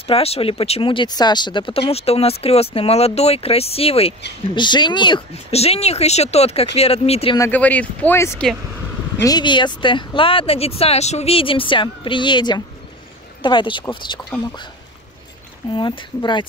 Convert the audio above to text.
Спрашивали, почему дядь Саша? Да потому что у нас крестный молодой, красивый жених. Жених еще тот, как Вера Дмитриевна говорит, в поиске невесты. Ладно, дядь Саша, увидимся, приедем. Давай, дочь, кофточку помогу. Вот, братья.